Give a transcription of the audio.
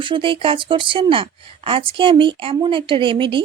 ওষুধেই কাজ করছেন না? আজকে আমি এমন একটা রেমেডি।